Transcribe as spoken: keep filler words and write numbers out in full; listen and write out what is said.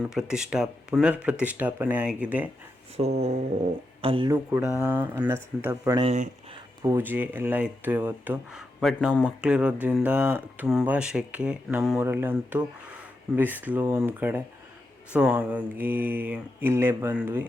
ಪ್ರತಿಷ್ಠಾ ಪುನರ್ ಪ್ರತಿಷ್ಠಾಪನೆ ಆಗಿದೆ. ಸೊ ಅಲ್ಲೂ ಕೂಡ ಅನ್ನ ಸಂತರ್ಪಣೆ, ಪೂಜೆ ಎಲ್ಲ ಇತ್ತು ಇವತ್ತು. ಬಟ್ ನಾವು ಮಕ್ಕಳಿರೋದ್ರಿಂದ ತುಂಬ ಸೆಕೆ, ನಮ್ಮೂರಲ್ಲಂತೂ ಬಿಸಿಲು ಒಂದು ಕಡೆ. ಸೊ ಹಾಗಾಗಿ ಇಲ್ಲೇ ಬಂದ್ವಿ.